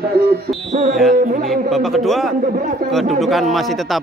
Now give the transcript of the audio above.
Ya, ini babak kedua, kedudukan masih tetap.